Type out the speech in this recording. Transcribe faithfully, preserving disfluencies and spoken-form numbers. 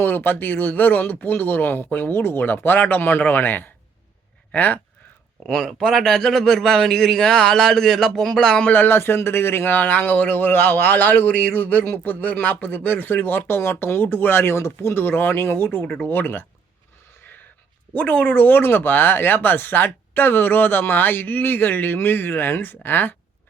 ஒரு பத்து இருபது பேர் வந்து பூந்துக்கு வருவோம். கொஞ்சம் வீடு கூட போராட்டம் பண்ணுறவனே. ஆ, போராட்டம் எத்தனை பேர் பாங்க நிற்கிறீங்க? ஆள் ஆளுக்கு எல்லாம் பொம்பளை ஆம்பளை எல்லாம் சேர்ந்து இருக்கிறீங்க. நாங்கள் ஒரு ஒரு ஆள் ஆளுக்கு ஒரு இருபது பேர், முப்பது பேர், நாற்பது பேர் சொல்லி ஒருத்தன் ஒருத்தன் வீட்டுக்குள்ளாரையும் வந்து பூந்துக்கிறோம். நீங்கள் வீட்டு விட்டுட்டு ஓடுங்க, வீட்டை விட்டுட்டு ஓடுங்கப்பா. ஏப்பா சட்ட விரோதமாக இல்லீகல் இமிக்ரன்ஸ் ஆ?